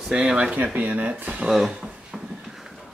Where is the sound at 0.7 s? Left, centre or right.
Right.